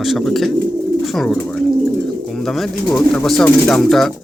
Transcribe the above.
সাপেক্ষে সংগ্রহ করতে পারেন। কম দামে দিব, তারপর আপনি দামটা।